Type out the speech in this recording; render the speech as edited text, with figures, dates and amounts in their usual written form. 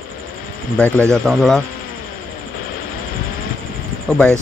Back ले जाता हूँ थोड़ा। और भाई।